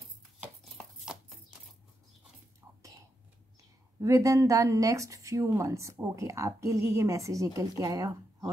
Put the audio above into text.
Okay, within the next few months. Okay, आपके लिए ये मैसेज निकल के आया।